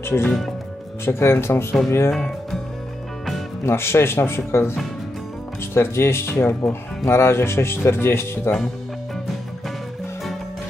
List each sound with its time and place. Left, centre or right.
0.0 s speech: left
3.6 s speech: left
5.8 s speech: left